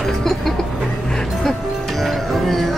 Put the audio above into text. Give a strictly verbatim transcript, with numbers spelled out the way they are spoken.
Yeah, I mean,